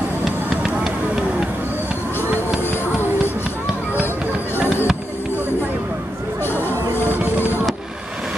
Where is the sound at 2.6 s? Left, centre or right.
Left.